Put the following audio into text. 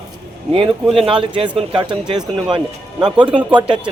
నేను కూలి నాలుగు చేసుకుని కష్టం చేసుకునే వాడిని. నా కొడుకుని కొట్టచ్చు.